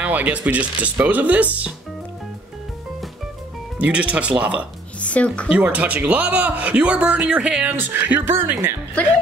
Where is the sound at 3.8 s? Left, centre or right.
Centre.